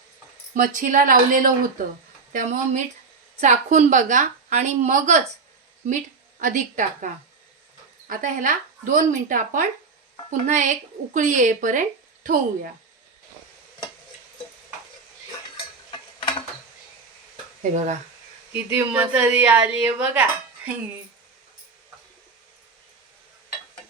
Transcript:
मच्छीला लावलेलं होतं, त्यामुळं मीठ चाखून बघा आणि मगच मीठ अधिक टाका. आता ह्याला 2 मिनटं आपण पुन्हा एक उकळी येईपर्यंत ठेवूया. हे बघा किती मस्त आली आहे बघा.